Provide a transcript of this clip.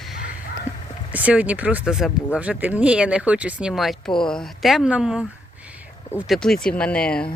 Сьогодні просто забула. Вже темніє, не хочу знімати по темному. У теплиці в мене.